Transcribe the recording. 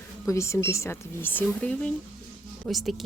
По 88 гривень. Ось такі.